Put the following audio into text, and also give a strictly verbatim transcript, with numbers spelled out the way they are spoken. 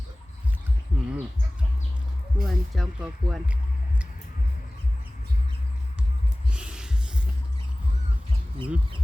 อืม กวนจอมก่อกวน อืม